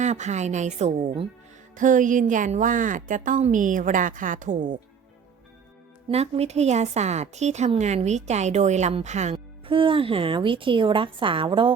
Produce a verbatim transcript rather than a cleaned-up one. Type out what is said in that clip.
ภายในสูง เธอยืนยันว่าจะต้องมีราคาถูก นักวิทยาศาสตร์ที่ทำงานวิจัยโดยลำพัง เพื่อหาวิธีรักษาโรค